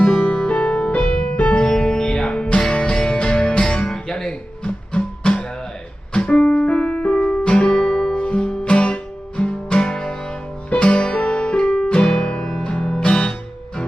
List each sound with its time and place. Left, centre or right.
0.0 s music: centre
0.3 s music: left
1.0 s music: centre
1.6 s music: centre
6.2 s piano: left
6.7 s music: left; by 8.2 s centre
8.2 s music: left